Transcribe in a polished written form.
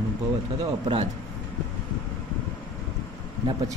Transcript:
અનુભવ અથવા તો અપરાધ. એના પછી.